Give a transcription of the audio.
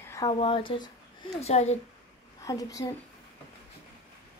How well I did. So I did 100%.